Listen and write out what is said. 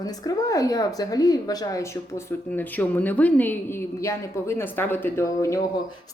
Не скриваю, я взагалі вважаю, що посуд ні в чому не винний, і я не повинна ставити до нього.